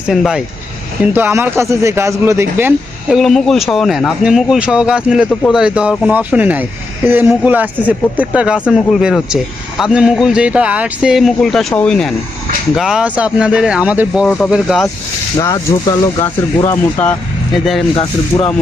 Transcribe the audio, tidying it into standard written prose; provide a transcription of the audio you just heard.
ভাই, কিন্তু আমার কাছে যে গাছগুলো দেখবেন এগুলো মুকুল সহ নেন। আপনি মুকুল সহ গাছ নিলে তো প্রতারিত হওয়ার কোনো অপশনই নাই। এই যে মুকুল আসতেছে, প্রত্যেকটা গাছে মুকুল বের হচ্ছে। আপনি মুকুল যেটা আসছে এই মুকুলটা সহই নেন। গাছ আপনাদের আমাদের বড় টবের গাছ, গাছ ঝোপালো, গাছের গোড়া মোটা। এই দেখেন গাছের গোড়া।